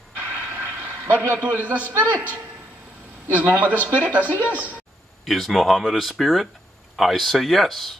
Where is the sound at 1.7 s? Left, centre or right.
Right.